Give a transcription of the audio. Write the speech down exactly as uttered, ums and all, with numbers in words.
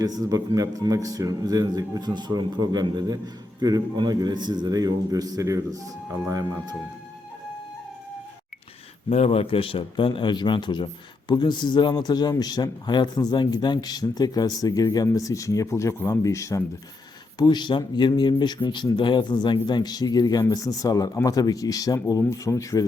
Ücretsiz bakım yaptırmak istiyorum. Üzerinizdeki bütün sorun problemleri görüp ona göre sizlere yol gösteriyoruz. Allah'a emanet olun. Merhaba arkadaşlar, ben Ercüment Hoca. Bugün sizlere anlatacağım işlem hayatınızdan giden kişinin tekrar size geri gelmesi için yapılacak olan bir işlemdir. Bu işlem yirmi yirmi beş gün içinde hayatınızdan giden kişiyi geri gelmesini sağlar. Ama tabii ki işlem olumlu sonuç verir.